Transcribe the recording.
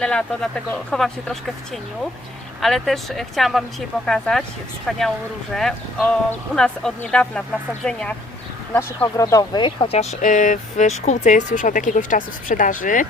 Lato, dlatego chowam się troszkę w cieniu, ale też chciałam Wam dzisiaj pokazać wspaniałą różę. U nas od niedawna w nasadzeniach naszych ogrodowych, chociaż w szkółce jest już od jakiegoś czasu w sprzedaży.